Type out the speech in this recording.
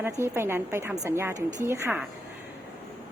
หน้าที่ไฟแนนซ์ไปทำสัญญาถึงที่ค่ะ